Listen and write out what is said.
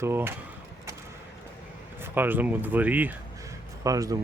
То в кожному дворі, в кожному.